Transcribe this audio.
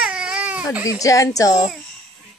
I'd be gentle.